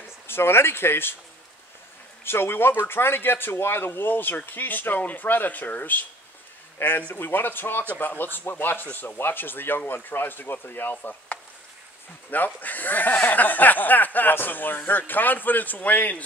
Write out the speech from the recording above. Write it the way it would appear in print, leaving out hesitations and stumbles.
So in any case, we're trying to get to why the wolves are keystone predators, and we want to talk about, let's watch this though. Watch as the young one tries to go up to the alpha. No. Lesson learned. Her confidence wanes.